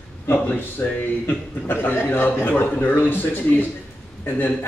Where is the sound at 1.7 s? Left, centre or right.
Left.